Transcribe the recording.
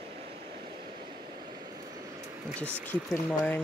And just keep in mind